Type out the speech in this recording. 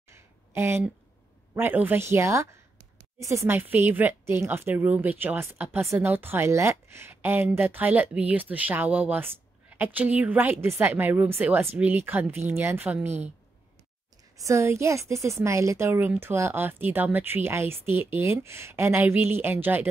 And right over here, this is my favorite thing of the room, which was a personal toilet. And the toilet we used to shower was actually right beside my room, so it was really convenient for me. So yes, this is my little room tour of the dormitory I stayed in, and I really enjoyed the